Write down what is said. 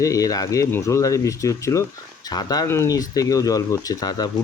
এর আগে মুষলধারে বৃষ্টি হচ্ছিল, ছাতার নিচ থেকেও জল পড়ছে, ছাতা।